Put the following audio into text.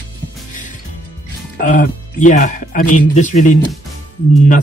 Yeah, I mean, there's really nothing.